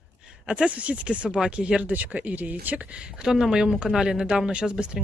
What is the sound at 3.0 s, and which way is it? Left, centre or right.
A woman's voice, centre.